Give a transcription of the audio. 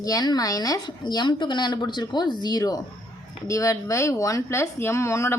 N minus M டூக்கு என்ன கண்டுபிடிச்சிருக்கோம்? Zero divide by one plus M ஒன்னோட.